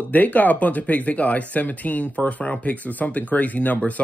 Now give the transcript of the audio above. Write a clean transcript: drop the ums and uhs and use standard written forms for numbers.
They got a bunch of picks. They got like 17 first round picks or something crazy number. So